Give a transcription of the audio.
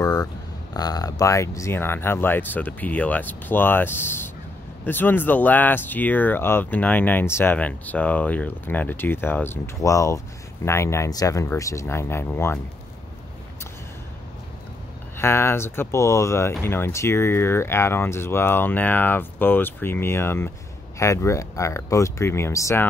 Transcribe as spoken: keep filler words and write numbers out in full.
Uh, bi-xenon headlights, so the P D L S Plus. This one's the last year of the nine nine seven, so you're looking at a two thousand twelve nine nine seven versus nine nine one. Has a couple of uh, you know, interior add-ons as well. Nav, Bose Premium head, or Bose Premium sound.